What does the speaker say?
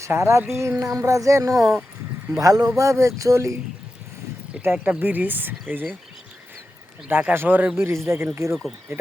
সারাদিন আমরা যেন ভালোভাবে চলি। এটা একটা ব্রিজ, এই যে ঢাকা শহরের ব্রিজ দেখেন কিরকম। এটা।